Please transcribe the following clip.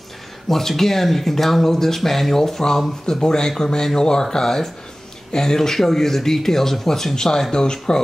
Once again, you can download this manual from the Boatanchor Manual Archive, and it'll show you the details of what's inside those probes.